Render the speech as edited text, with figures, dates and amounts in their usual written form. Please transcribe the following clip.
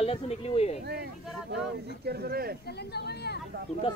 से निकली हुई है उनका।